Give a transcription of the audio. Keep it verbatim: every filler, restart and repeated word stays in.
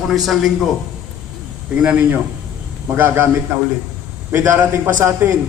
Ko ng isang linggo. Tingnan ninyo, magagamit na ulit. May darating pa sa atin.